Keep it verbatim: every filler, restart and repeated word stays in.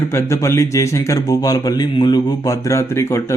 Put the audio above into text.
Peddapalli, Jayashankar Bhupalpally, Mulugu, Bhadradri, కొట్ట.